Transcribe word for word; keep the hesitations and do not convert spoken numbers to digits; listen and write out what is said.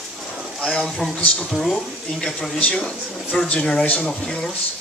I am from Cusco, Peru, Inca tradition, third generation of healers.